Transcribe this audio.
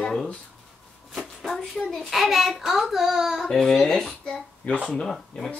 Baba şu düştü. Evet oldu. Evet. Şu düştü. Yosun değil mi? Yemek.